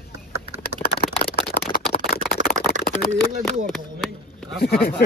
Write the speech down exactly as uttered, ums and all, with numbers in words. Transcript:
चलिए एक लड्डू और खाऊंगा मैं।